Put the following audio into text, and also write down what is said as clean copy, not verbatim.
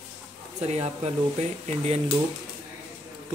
Sir ये आपका loop है, इंडियन लूप।